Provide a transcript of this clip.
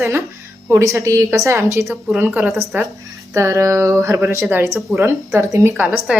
आहे ना, होळीसाठी कसं आहे, आमच्या इथं पुरण करत असतात, तर हरभऱ्याच्या डाळीचं पुरण, तर ते मी कालच तयार.